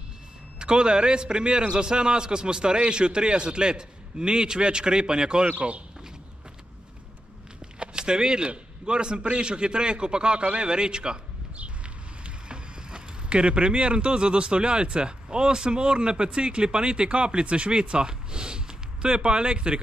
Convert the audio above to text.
Tako da je res primeren za vse nas, ko smo starejši od 30 let. Nič več škripanja kolkov. Ste videli? Gor sem prišel hitreje, ko pa kaka veverička. Ker je primeren tudi za dostavljalce. 8 ur na bicikli pa niti kapljice švica. To je pa elektrika.